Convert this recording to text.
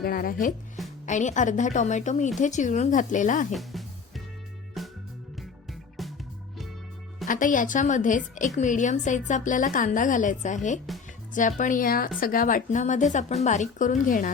लागणार आहेत आणि अर्धा टोमॅटो मी इथे चिरून घातलेला आहे. आता याच्यामध्येच एक मीडियम साईजचा आपल्याला कांदा घालायचा आहे, जे आपण या सगळ्या वाटणामध्येच आपण बारीक करून घेणार.